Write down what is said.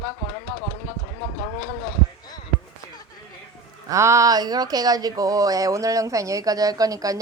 아, 이렇게 해가지고 예, 오늘 영상 여기까지 할 거니까요.